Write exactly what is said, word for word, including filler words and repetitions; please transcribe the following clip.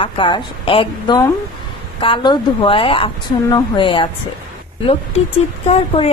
আকাশ একদম কালো ধোঁয়ায় আচ্ছন্ন হয়ে আছে। লোকটি চিৎকার করে।